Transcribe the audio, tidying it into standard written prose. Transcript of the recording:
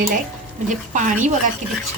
आहे. म्हणजे पाणी बघा किती.